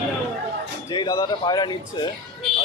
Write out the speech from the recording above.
যেই দাদাটা পায়রা নিচ্ছে।